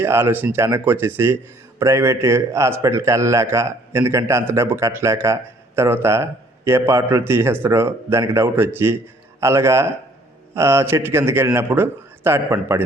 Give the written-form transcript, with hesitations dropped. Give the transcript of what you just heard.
ఆలోచించి వెనక్కి వచ్చేసి ప్రైవేట్ హాస్పిటల్కి వెళ్ళలేక, ఎందుకంటే అంత డబ్బు కట్టలేక, తర్వాత ఏ పార్ట్లు తీసేస్తారో దానికి డౌట్ వచ్చి అలాగా చెట్టు కిందకి వెళ్ళినప్పుడు తాటిపండు పడింది.